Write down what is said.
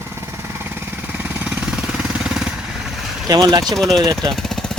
কেমন লাগছে বলো ওয়েদারটা?